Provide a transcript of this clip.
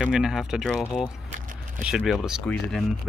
I'm gonna have to drill a hole. I should be able to squeeze it in.